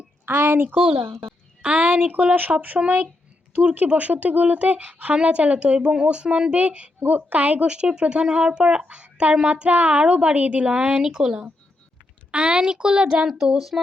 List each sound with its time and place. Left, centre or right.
0.3 s a woman's voice: right
1.6 s speech: right
1.9 s speech: right
7.0 s speech: right
7.7 s speech: right
9.5 s speech: right
11.0 s speech: centre
13.2 s speech: centre